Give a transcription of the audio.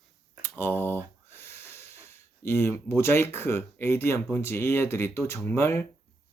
이 모자이크, ADM 번지 이 애들이 또 정말